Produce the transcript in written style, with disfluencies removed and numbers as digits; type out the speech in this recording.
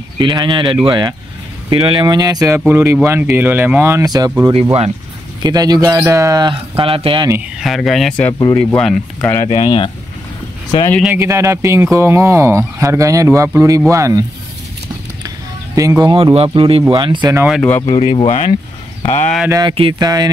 Pilihannya ada dua ya. Pilo lemonnya 10 ribuan, pilo lemon 10 ribuan. Kita juga ada kalatea nih, harganya 10 ribuan kalateanya. Selanjutnya kita ada pink kongo, harganya 20 ribuan. Pink kongo 20 ribuan, snow white 20 ribuan. Ada kita ini.